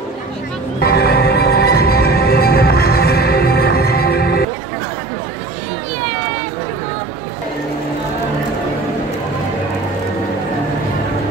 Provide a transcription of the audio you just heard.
(no speech)